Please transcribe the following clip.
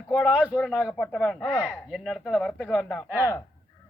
கோடாசூரனாகப்பட்டவன் என்னிடத்துல வரத்துக்கு வந்தான்.